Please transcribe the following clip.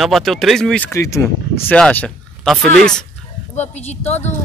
Bateu 3 mil inscritos, mano. O que você acha? Tá feliz? Eu vou pedir todo.